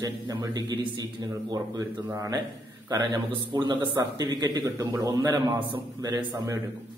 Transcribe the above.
നമ്മൾ degree seat നിങ്ങൾക്ക് ഉറപ്പുവരുത്തുന്നതാണ്. കാരണം നമുക്ക് സ്കൂളിൽ നിന്നൊക്കെ സർട്ടിഫിക്കറ്റ് കിട്ടുമ്പോൾ 1.5 മാസം വരെ സമയമെടുക്കും.